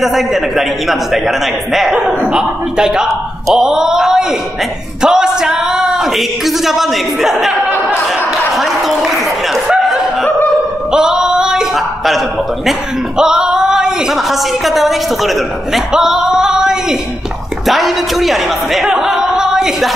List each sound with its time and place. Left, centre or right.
0.0 s a man's voice: centre
8.5 s a sound: centre
13.2 s speech: centre